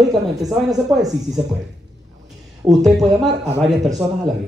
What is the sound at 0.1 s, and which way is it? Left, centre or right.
Speech, centre.